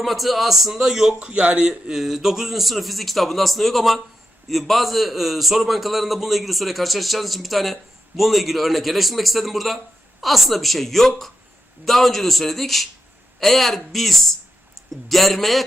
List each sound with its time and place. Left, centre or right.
0.0 s a man's voice: centre
1.2 s speech: right
1.9 s a man's voice: centre